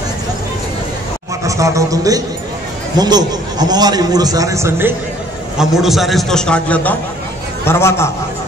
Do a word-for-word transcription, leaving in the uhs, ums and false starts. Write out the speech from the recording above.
పాట స్టార్ట్ అవుతుంది. ముందు అమ్మవారి మూడు శారీస్ అండి. ఆ మూడు శారీస్తో స్టార్ట్ చేద్దాం. తర్వాత.